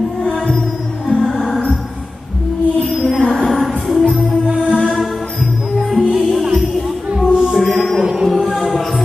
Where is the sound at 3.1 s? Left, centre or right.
Centre.